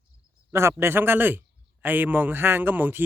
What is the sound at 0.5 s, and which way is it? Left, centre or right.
A man's voice, right.